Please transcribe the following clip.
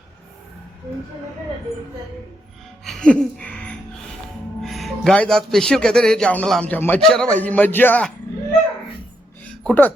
गाय आज स्पेशल काहीतरी हे जेवणाला आमच्या. मज्जा ना पाहिजे मज्जा. कुठं?